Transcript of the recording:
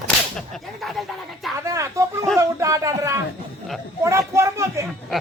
எனக்கு அதில் தானே கச்சா. அதான் தொப்புள் உள்ள விட்டு ஆட்டாடுறா. போடா புறம்போக்கு.